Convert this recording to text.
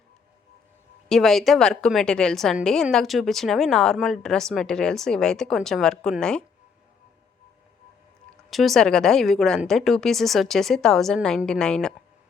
ఇవైతే work materials అండి. ఇందాక చూపించినవి normal dress materials, ఇవైతే కొంచెం వర్క్ ఉన్నాయి. చూసారు కదా, ఇవి కూడా అంతే. 2 పీసెస్ వచ్చేసి 1099.